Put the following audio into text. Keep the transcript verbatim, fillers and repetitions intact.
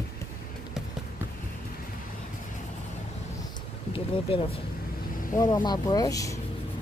Get a little bit of water on my brush.